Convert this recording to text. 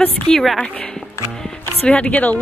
A ski rack. So we had to get a